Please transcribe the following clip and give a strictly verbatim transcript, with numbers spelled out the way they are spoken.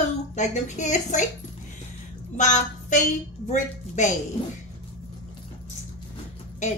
Like them kids say. My favorite bag. And